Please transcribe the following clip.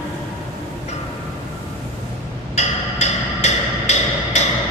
(no speech)